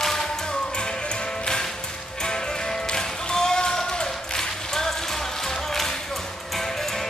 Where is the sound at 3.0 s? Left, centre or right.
Centre.